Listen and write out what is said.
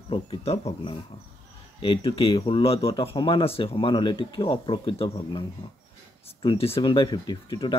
প্ৰকৃত ভগ্নাংশ। এইটো কি 16 দুটা সমান আছে, সমান হ'লে এইটো কি অপ্ৰকৃত ভগ্নাংশ। 27 বাই 50, 52।